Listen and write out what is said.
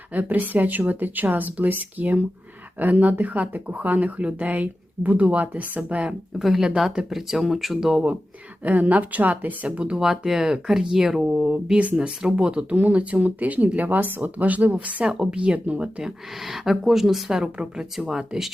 Присвячувати час близьким, надихати коханих людей, будувати себе, виглядати при цьому чудово, навчатися, будувати кар'єру, бізнес, роботу. Тому на цьому тижні для вас от важливо все об'єднувати, кожну сферу пропрацювати.